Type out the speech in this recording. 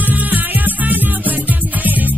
Yookaan.